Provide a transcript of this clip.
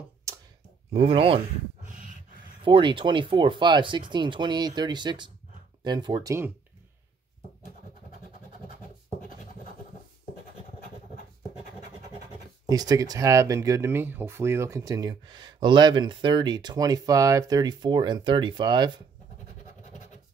Moving on. 40, 24, 5, 16, 28, 36, and 14. These tickets have been good to me. Hopefully they'll continue. 11, 30, 25, 34, and 35.